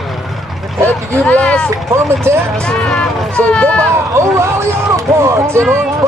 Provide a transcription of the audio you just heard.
Had to utilize some Permatex. So go by O'Reilly Auto Parts in Orange.